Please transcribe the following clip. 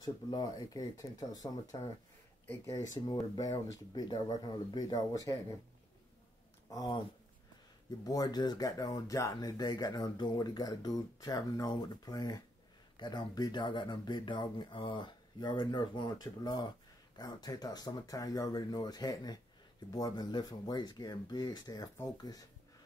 Triple R, aka Tank Top Summertime, aka See Me With a Bag on this the big dog rocking on the big dog. What's happening? Your boy just got down jotting today, got down doing what he got to do, traveling on with the plan. Got down big dog, got down big dog. You already know what's going on, Triple R. Got on Tank Top Summertime, you already know what's happening. Your boy been lifting weights, getting big, staying focused.